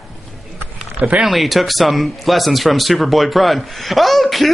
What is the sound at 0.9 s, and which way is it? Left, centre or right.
Speech, right.